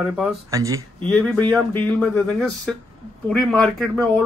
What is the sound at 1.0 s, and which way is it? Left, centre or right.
Speech, centre.